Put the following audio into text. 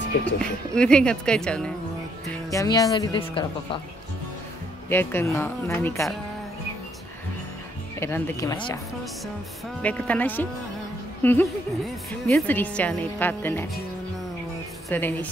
腕が疲れちゃうね。病み上がりですから、パパ。りょうくんの何か選んできましょう。りょうくん楽しい？目移りしちゃうね、いっぱいあってね。どれにし